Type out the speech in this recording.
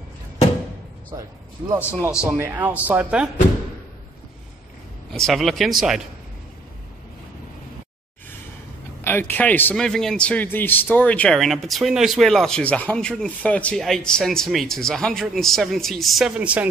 So lots and lots on the outside there. Let's have a look inside. Okay, so moving into the storage area. Now between those wheel arches, 138 centimeters, 177